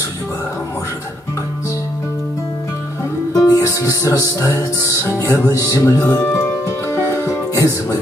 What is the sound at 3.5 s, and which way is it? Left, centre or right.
Music, left.